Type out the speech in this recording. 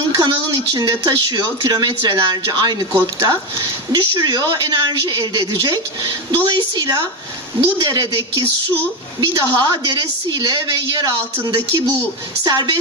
Kanalın içinde taşıyor kilometrelerce aynı kotta, düşürüyor, enerji elde edecek. Dolayısıyla bu deredeki su bir daha deresiyle ve yer altındaki bu serbest